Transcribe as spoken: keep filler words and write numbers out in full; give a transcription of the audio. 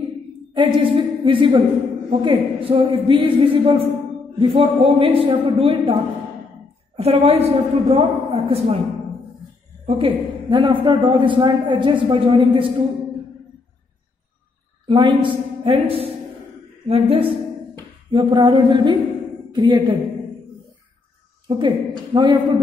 Edge is visible. Okay, so if B is visible before O means you have to do it dark, otherwise you have to draw axis line. Okay, then after draw this line edges by joining these two lines ends like this, your pyramid will be created. Okay, now you have to